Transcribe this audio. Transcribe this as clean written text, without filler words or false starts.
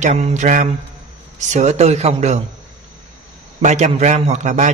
100 gram sữa tươi không đường, 300 gram hoặc là.